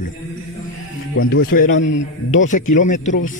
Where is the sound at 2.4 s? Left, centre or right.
Left.